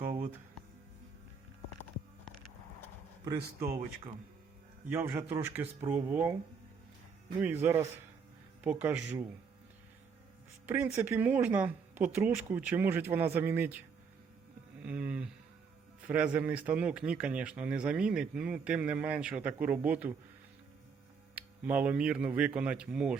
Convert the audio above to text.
От приставочка. Я вже трошки спробував. Ну і зараз покажу. В принципі, можна потрошку, чи може вона замінить фрезерний станок? Ні, звісно, не замінить. Ну, тим не менше, таку роботу маломірно виконати можна.